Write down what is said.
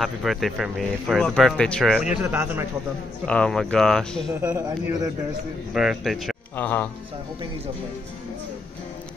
Happy birthday for me for the birthday trip. When you went to the bathroom, I told them. Oh my gosh. I knew they'd embarrass you. Birthday trip. Uh-huh. So I'm hoping he's okay.